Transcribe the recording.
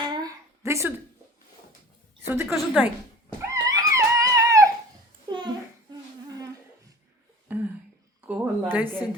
Дай сюди. Сюди, кажу, дай. Кола. Дай сюди.